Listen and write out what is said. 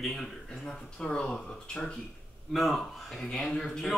Gander. Isn't that the plural of turkey? No. Like a gander of turkey?